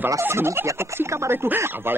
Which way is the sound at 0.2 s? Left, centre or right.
Right.